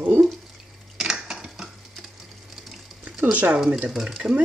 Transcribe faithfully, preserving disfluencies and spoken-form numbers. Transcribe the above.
Продължаваме да бъркаме.